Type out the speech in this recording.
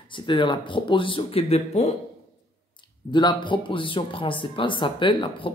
C'est-à-dire la proposition qui dépend de la proposition principale s'appelle la